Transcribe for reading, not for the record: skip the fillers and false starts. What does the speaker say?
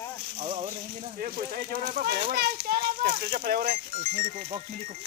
और रहेंगे ना. ट्रॅक्टरच्या फळ्यावर आहे. उसमें देखो, बॉक्स में देखो.